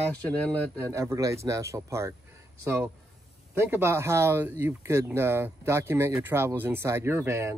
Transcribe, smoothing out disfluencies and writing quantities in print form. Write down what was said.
Sebastian Inlet and Everglades National Park. So think about how you could document your travels inside your van.